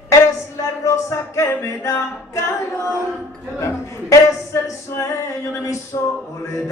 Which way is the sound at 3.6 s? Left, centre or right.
Left.